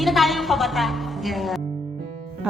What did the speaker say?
Hindi na tayo yung pabata. Yeah.